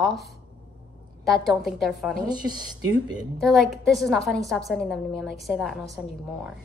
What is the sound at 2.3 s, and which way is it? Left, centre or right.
Speech, centre.